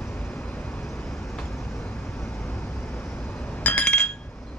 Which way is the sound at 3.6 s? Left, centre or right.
Left.